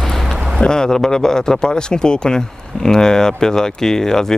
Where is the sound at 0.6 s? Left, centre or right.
Centre.